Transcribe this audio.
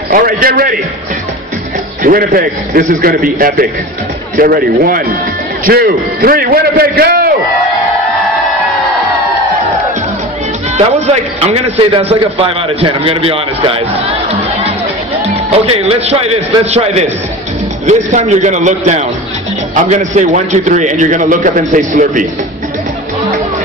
All right, get ready. Winnipeg, this is going to be epic. Get ready. 1, 2, 3, Winnipeg, go! That was like, I'm going to say that's like a 5 out of 10. I'm going to be honest, guys. Okay, let's try this. Let's try this. This time you're going to look down. I'm going to say 1, 2, 3, and you're going to look up and say Slurpee.